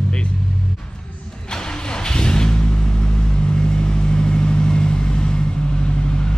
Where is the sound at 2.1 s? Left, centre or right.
Left.